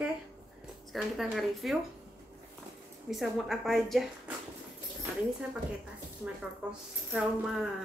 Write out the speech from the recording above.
Oke, sekarang kita akan review bisa muat apa aja. Hari ini saya pakai tas Michael Kors Selma.